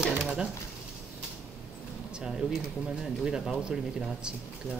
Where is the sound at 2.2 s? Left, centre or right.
Centre.